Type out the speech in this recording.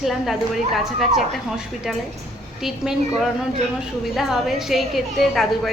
দাদু বাড়ির কাছাকাছি একটা হসপিটালে ট্রিটমেন্ট করানোর জন্য সুবিধা হবে, সেই ক্ষেত্রে দাদু বাড়ি।